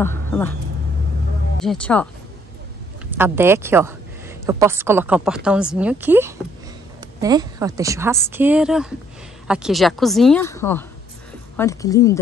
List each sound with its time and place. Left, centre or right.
0.0 s speech: centre
1.6 s a woman's voice: centre
3.2 s a woman's voice: centre